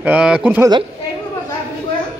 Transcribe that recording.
কোনফালে যায়?